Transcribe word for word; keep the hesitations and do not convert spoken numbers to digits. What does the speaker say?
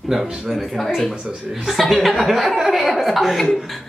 No, I'm just playing. I can't even take myself serious. Okay, I'm sorry.